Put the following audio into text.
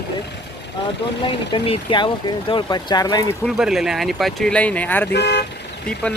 इकडे. दोन लाईनी कमी इतकी आवक आहे. जवळपास चार लाईनी फुल भरलेल्या आहे आणि पाचवी लाईन आहे अर्धी, ती पण.